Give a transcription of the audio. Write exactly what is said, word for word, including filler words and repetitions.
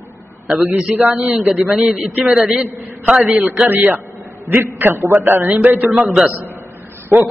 Nabigiisi kaanii gadimanii itti medhaniin هذه القرية dirkan qubadhaan بيت المقدس.